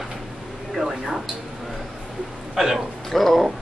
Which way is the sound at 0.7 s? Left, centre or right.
Centre.